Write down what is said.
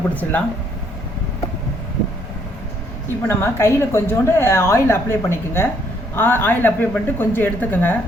பிடிச்சிடலாம். இப்போ நம்ம கையில் கொஞ்சோண்டு ஆயில் அப்ளை பண்ணிக்கோங்க. ஆயில் அப்ளை பண்ணிட்டு கொஞ்சம் எடுத்துக்கோங்க.